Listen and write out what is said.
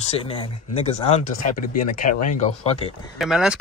Sitting there, niggas, I'm just happy to be in a Cat Rango. Fuck it. Hey, man, let's